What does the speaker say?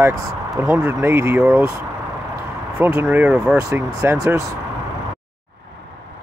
180 euros. Front and rear reversing sensors.